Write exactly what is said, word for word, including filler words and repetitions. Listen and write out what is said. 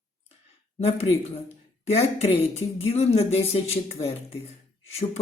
Наприклад, п'ять третіх ділимо на десять четвертих. Щоб